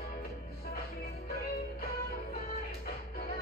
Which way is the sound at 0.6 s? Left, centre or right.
Left.